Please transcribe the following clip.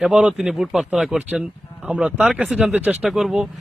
এবারও তিনি ভোট প্রার্থনা করছেন। আমরা তার কাছে জানতে চেষ্টা করব।